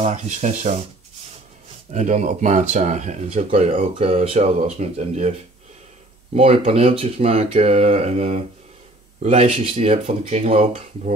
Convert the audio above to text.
Laagjes gesso. En dan op maat zagen. En zo kan je ook, hetzelfde als met MDF, mooie paneeltjes maken en lijstjes die je hebt van de kringloop.